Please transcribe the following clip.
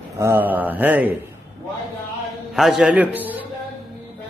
هايل، حاجة لوكس.